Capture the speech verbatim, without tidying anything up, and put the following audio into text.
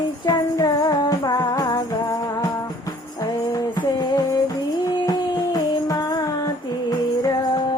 Chandrabhaga, ऐसे भीमा तीर.